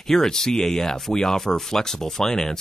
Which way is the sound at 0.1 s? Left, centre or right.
Centre.